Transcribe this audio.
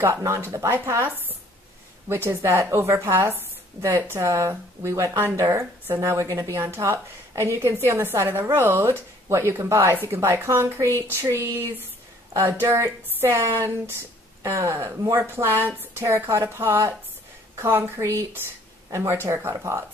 Gotten onto the bypass, which is that overpass that we went under. So now we're going to be on top. And you can see on the side of the road what you can buy. So you can buy concrete, trees, dirt, sand, more plants, terracotta pots, concrete, and more terracotta pots.